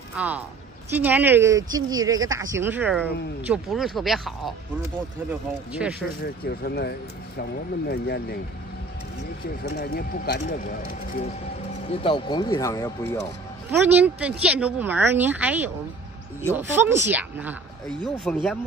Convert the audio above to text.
哦，今年这个经济这个大形势就不是特别好，不是多特别好。确实是，就是那像我们那年龄，你就是那你不干这个，就你到工地上也不要。不是您的建筑部门，您还有风险呢。有风险。